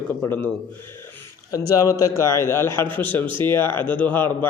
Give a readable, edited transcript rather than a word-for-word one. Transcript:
പ്പെടുന്നു. അഞ്ചാമത്തെ കായിദ അൽ ഹർഫ് ഷംസിയ അദദുഹ.